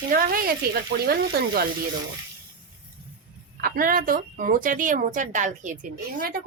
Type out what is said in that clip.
নেওয়া হয়ে গেছে, এবার পরিমাণ মতন জল দিয়ে দেবো। আপনারা তো মোচা দিয়ে মোচার ডাল খেয়েছেন, এইভাবে তো।